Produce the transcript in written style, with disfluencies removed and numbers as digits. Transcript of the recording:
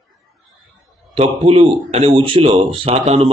తప్పులు అనే ఉచ్చులో సాతాను.